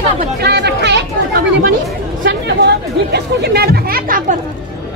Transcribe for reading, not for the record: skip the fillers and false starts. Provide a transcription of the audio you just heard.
बच्चा है बैठा है, कभी नहीं बनी। सर वो डीपी स्कूल की मैडम है कहाँ पर?